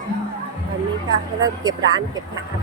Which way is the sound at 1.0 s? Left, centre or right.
Centre.